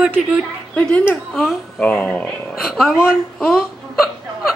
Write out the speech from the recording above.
What to do for dinner, huh? Oh. I want, huh?